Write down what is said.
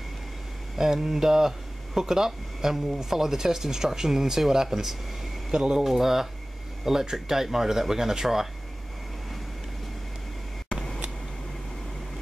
And hook it up, and we'll follow the test instructions and see what happens. Got a little electric gate motor that we're going to try.